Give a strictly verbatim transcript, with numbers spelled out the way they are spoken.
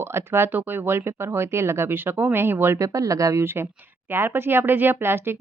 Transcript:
અથવા તો કોઈ વોલપેપર હોય તે લગાવી શકો. મેં અહીં વોલપેપર લગાવ્યું છે. ત્યાર પછી આપણે જે આ પ્લાસ્ટિક.